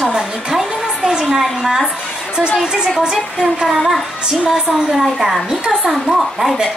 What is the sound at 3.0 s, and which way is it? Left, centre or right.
Speech, centre.